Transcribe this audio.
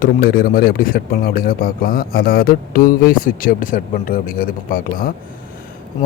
ரூமில் எரியிற மாதிரி எப்படி செட் பண்ணலாம் அப்படிங்கிறத பார்க்கலாம். அதாவது 2 வே சுவிட்ச் எப்படி செட் பண்ணுறது அப்படிங்கிறத இப்போ பார்க்கலாம்.